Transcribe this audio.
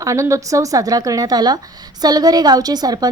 आनंदोत्सव साजरा करण्यात आला. सलगरे गावचे सरपंच.